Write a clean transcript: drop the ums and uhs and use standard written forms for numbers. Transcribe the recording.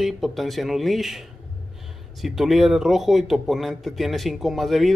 Potencia Unleash. Si tu líder es rojo y tu oponente tiene 5 más de vida,